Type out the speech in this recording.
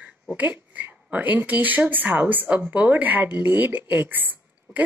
Okay. In Keshav's house, a bird had laid eggs. Okay.